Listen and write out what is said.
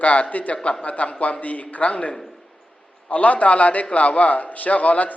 กาสที่จะกลับมาทำความดีอีกครั้งหนึ่ง อัลลอฮฺตะอาลาได้กล่าวว่าชะกอลัต